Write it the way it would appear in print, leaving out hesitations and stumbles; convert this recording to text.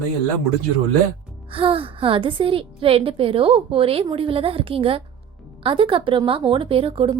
எல்லாம் முடிஞ்சிரும்ல. அது சரி, ரெண்டு பேரும் ஒரே முடிவுல தான் இருக்கீங்க. அதுக்கப்புறமா மூணு பேரும் குடும்பம்.